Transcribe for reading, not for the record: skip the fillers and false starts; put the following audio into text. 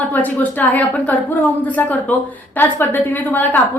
महत्वाची गोष्ट आहे, आपण कर्पूर होम जसा करतो त्याच पद्धतीने तुम्हाला कापूर.